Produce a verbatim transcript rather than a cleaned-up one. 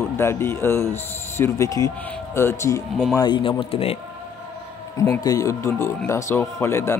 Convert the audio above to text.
Daal di survécu ci moment yi nga xamante ne mu ngi koy dund, ndax soo xoolee daan.